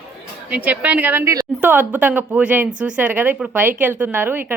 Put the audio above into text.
నేను చెప్పాను కదండి. ఎంతో అద్భుతంగా పూజ అయింది, చూశారు కదా. ఇప్పుడు పైకి వెళ్తున్నారు. ఇక్కడ.